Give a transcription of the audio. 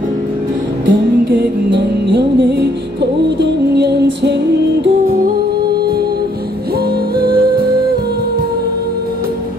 感激能有你，抱動人情歌。